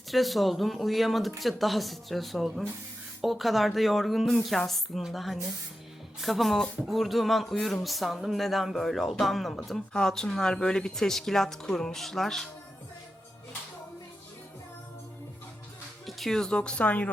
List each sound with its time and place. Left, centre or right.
0.1 s speech: centre
16.0 s speech: centre; by 17.1 s left